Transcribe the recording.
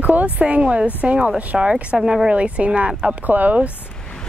The coolest thing was seeing all the sharks. I've never really seen that up close.